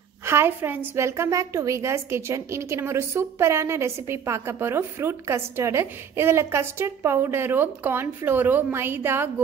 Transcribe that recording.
Hi friends, welcome back to Vega's Kitchen. இன்றைக்கி நம்ம ஒரு சூப்பரான ரெசிபி பார்க்க போகிறோம், ஃப்ரூட் கஸ்டர்டு. இதில் கஸ்டர்ட் பவுடரோ, கார்ன்ஃப்ளோரோ, மைதா,